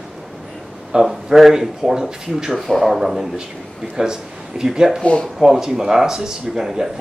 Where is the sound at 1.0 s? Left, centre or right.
Centre.